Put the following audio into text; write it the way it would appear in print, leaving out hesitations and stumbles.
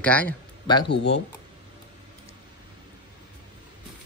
Cái nha, bán thu vốn.